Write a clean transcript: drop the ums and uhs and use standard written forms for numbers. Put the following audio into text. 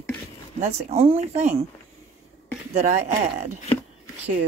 And that's the only thing that I add to